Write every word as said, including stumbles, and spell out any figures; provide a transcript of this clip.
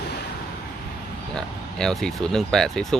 นะ แอล สี่ศูนย์หนึ่งแปดส